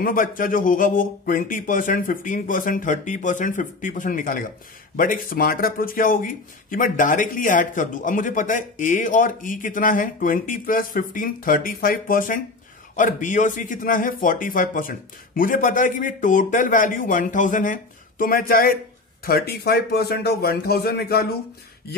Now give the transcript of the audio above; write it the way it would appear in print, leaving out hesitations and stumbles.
बच्चा जो होगा वो 20%, 15%, 30%, 50% निकालेगा। बट एक स्मार्टर अप्रोच क्या होगी कि मैं डायरेक्टली ऐड कर दूं। अब मुझे पता है ए और ई कितना है, 20 प्लस 15 35%, और बी और सी कितना है 45%। मुझे पता है कि टोटल वैल्यू 1000 है, तो मैं चाहे 35% ऑफ 1000 निकालू।